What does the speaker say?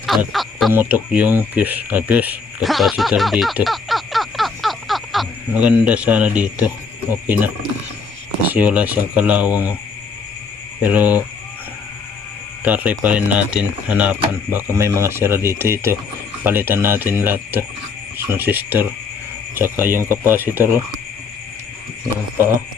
At pumutok yung fuse capacitor dito. Maganda sana dito. Okay na. Kasi wala siyang kalawang, oh. Pero try pa rin natin hanapan. Baka may mga sira dito. Ito, palitan natin lahat to. Transistor. Tsaka yung capacitor, oh. Yung paa.